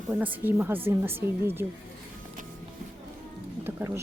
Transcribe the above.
На свій магазин, на свій відділ. Така.